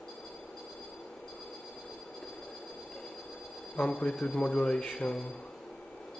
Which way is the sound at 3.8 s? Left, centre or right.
Centre.